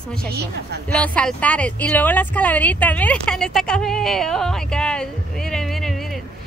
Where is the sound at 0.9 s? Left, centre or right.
Centre.